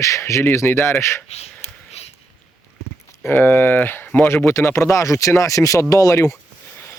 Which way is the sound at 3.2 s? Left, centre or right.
Left.